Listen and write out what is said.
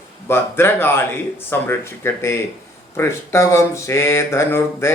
Bhadrakali സംരക്ഷിക്കട്ടെ. പൃഷ്ഠവംശേ ധനുർധ.